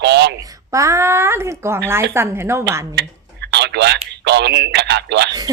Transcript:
กอง ป้าด คือกองหลายชั้นแท้เนาะบาดนี้ เอาตัว กองมันคักๆ ตัว